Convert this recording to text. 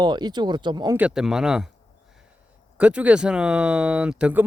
이쪽으로 좀 옮겼댄만은 그쪽에서는.